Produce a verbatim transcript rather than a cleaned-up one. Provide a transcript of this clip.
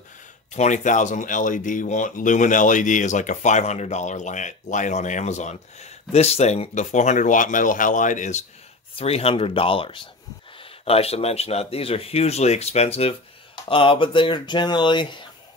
twenty thousand L E D, one lumen L E D is like a five hundred dollar light, light on Amazon. This thing, the four hundred watt metal halide, is three hundred dollars. And I should mention that these are hugely expensive, uh, but they are generally